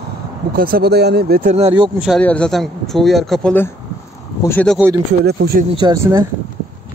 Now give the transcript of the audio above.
Bu kasabada yani veteriner yokmuş, her yer zaten çoğu yer kapalı. Poşete koydum şöyle, poşetin içerisine.